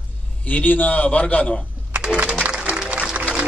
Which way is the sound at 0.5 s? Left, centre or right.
Left.